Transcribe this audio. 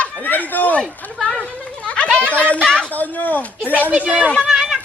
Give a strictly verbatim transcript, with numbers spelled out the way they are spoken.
Halika dito! Ano ba? Bitawan niyo siya, bitawan niyo! Hayaan niyo siya! Isipin niyo yung mga anak.